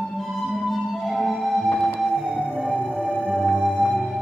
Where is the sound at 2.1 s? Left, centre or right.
Centre.